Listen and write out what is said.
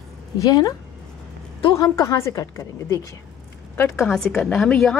ये है ना। तो हम कहाँ से कट करेंगे, देखिए कट कहाँ से करना है हमें, यहाँ।